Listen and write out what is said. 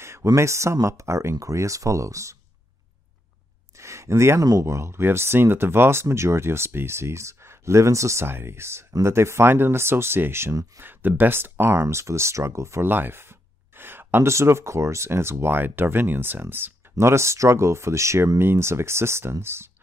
We may sum up our inquiry as follows. In the animal world, we have seen that the vast majority of species live in societies, and that they find in association the best arms for the struggle for life. Understood, of course, in its wide Darwinian sense, not a struggle for the sheer means of existence,